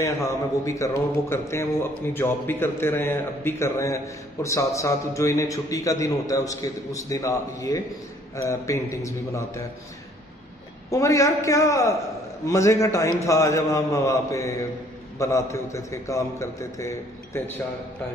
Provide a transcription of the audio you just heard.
हैं, हाँ, मैं वो भी कर रहा हूँ। वो करते हैं, वो अपनी जॉब भी करते रहे हैं, अब भी कर रहे हैं और साथ साथ जो इन्हें छुट्टी का दिन होता है, उसके उस दिन ये पेंटिंग्स भी बनाते हैं। उमर यार, क्या मज़े का टाइम था जब हम वहाँ पे बनाते होते थे, काम करते थे, इतने अच्छा टाइम।